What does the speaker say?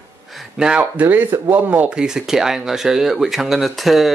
Now, there is one more piece of kit I am going to show you, which I'm going to turn.